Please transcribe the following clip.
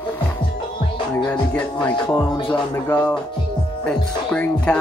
I got to get my clones on the go. It's springtime.